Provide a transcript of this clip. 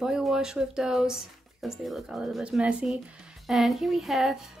Boil wash with those because they look a little bit messy. And here we have